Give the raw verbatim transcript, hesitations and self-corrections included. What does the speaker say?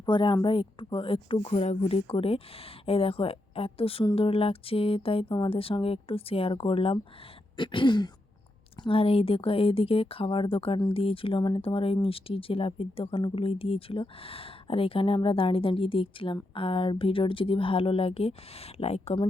পরে আমরা একটু একটু ঘোরাঘুরি করে, এই দেখো এত সুন্দর লাগছে, তাই তোমাদের সঙ্গে একটু শেয়ার করলাম। আর এই দেখো এইদিকে খাবার দোকান দিয়েছিল, মানে তোমার ওই মিষ্টি জিলাপির দোকানগুলোই দিয়েছিল। আর এখানে আমরা দাঁড়িয়ে দাঁড়িয়ে দেখছিলাম। আর ভিডিওটি যদি ভালো লাগে লাইক কমেন্ট।